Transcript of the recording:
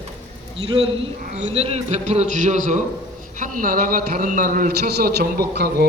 이런 은혜를 베풀어 주셔서 한 나라가 다른 나라를 쳐서 정복하고.